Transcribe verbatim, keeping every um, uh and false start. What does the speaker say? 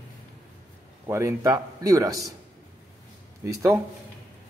cuarenta libras. ¿Listo?